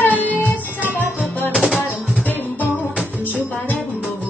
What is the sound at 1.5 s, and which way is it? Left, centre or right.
Music, centre.